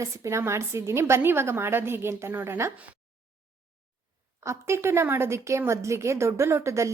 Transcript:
ರೆಸಿಪಿನ ಮಾಡಿಸಿದ್ದೀನಿ. ಬನ್ನಿ, ಇವಾಗ ಮಾಡೋದು ಹೇಗೆ ಅಂತ ನೋಡೋಣ. ಅಪ್ತಿಟ್ಟನ್ನ ಮಾಡೋದಕ್ಕೆ ಮೊದಲಿಗೆ ದೊಡ್ಡ ಲೋಟದಲ್ಲಿ.